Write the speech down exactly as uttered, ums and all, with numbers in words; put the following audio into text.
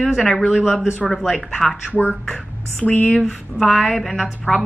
And I really love the sort of like patchwork sleeve vibe, and that's probably